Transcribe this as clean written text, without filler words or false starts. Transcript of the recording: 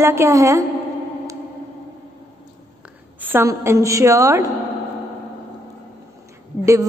क्या है? Sum insured.